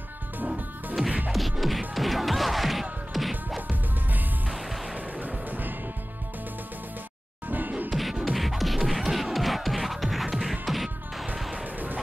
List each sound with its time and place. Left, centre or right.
1.3 s music: centre
4.9 s music: right
7.4 s music: right
7.9 s music: centre
11.5 s music: right